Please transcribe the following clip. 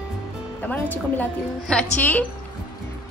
तमाराची को मिलाती हूँ। अच्छी।